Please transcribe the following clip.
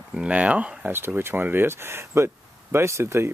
now as to which one it is, but basically